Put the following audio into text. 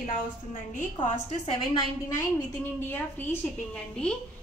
ఇలా వస్తుందండి. Cost 799 within India free shipping అండి.